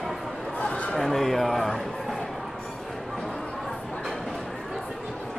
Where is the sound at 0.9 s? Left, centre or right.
Centre.